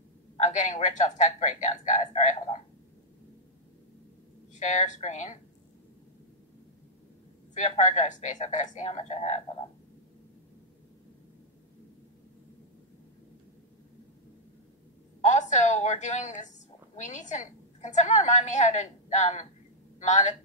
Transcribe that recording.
I'm getting rich off tech breakdowns, guys. All right, hold on. Share screen. Free up hard drive space. Okay, I see how much I have. Hold on. Also, we're doing this. We need to, can someone remind me how to monitor?